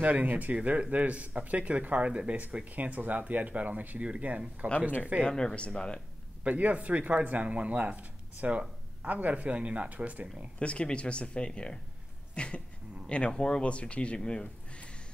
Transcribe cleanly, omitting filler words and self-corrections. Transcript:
Noting here too, there's a particular card that basically cancels out the edge battle, makes you do it again, called Twist of Fate. I'm nervous about it. But you have 3 cards down and 1 left, so I've got a feeling you're not twisting me. This could be Twist of Fate here. In a horrible strategic move.